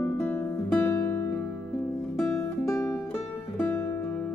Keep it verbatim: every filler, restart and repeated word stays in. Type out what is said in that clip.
(no speech)